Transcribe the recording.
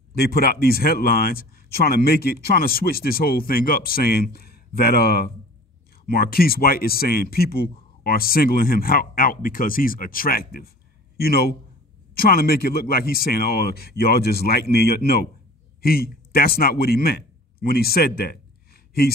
They put out these headlines trying to make it, trying to switch this whole thing up, saying that Marquise White is saying people are singling him out because he's attractive. You know, trying to make it look like he's saying, oh, y'all just like me. No, that's not what he meant when he said that. He